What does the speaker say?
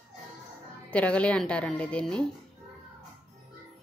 తిరగలి అంటారండి దీన్ని.